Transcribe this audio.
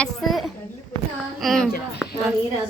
Maths.